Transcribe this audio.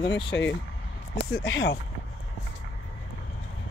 Let me show you. This is, ow.